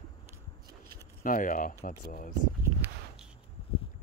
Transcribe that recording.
Naja, was soll's.